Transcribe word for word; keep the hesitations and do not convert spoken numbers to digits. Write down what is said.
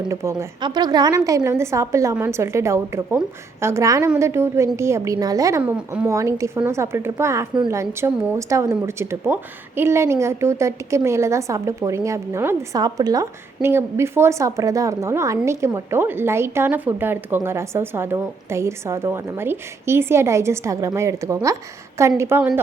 கொண்டு போங்க. அப்புறம் கிராணம் டைமில் வந்து சாப்பிட்லாமான்னு சொல்லிட்டு டவுட் இருக்கும். கிராணம் வந்து டூ டுவெண்ட்டி அப்படின்னால நம்ம மார்னிங் டிஃபனும் சாப்பிட்டுட்ருப்போம், ஆஃப்டர்நூன் லஞ்சும் மோஸ்ட்டாக வந்து முடிச்சிட்ருப்போம். இல்லை நீங்கள் டூ தேர்ட்டிக்கு மேலே தான் சாப்பிட போகிறீங்க அப்படின்னாலும் அது சாப்பிட்லாம். நீங்கள் பிஃபோர் சாப்பிட்றதா இருந்தாலும் அன்னைக்கு மட்டும் லைட்டான ஃபுட்டாக எடுத்துக்கோங்க. ரசம் சாதம், தயிர் சாதம் அந்த மாதிரி ஈஸியாக டைஜஸ்ட் ஆகுற மாதிரி எடுத்துக்கோங்க. கண்டிப்பாக வந்து.